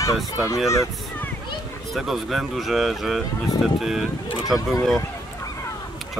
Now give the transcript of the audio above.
KS Stal Mielec. Z tego względu, że niestety no, trzeba było